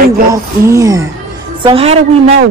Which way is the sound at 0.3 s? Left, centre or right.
Centre.